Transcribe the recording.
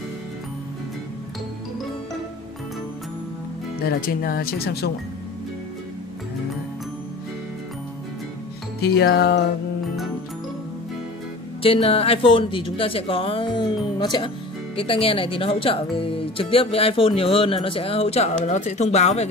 Đây là trên chiếc Samsung. Thì trên iPhone thì chúng ta sẽ có, nó sẽ cái tai nghe này thì nó hỗ trợ về trực tiếp với iPhone nhiều hơn là nó sẽ hỗ trợ, nó sẽ thông báo về.